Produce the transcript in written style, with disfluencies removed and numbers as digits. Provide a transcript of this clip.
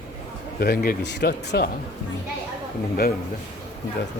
여행객이 싫었더라. 농담입니다. 혼자서.